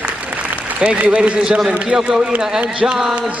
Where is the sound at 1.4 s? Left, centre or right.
Centre.